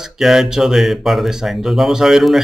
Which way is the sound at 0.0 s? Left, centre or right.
Centre.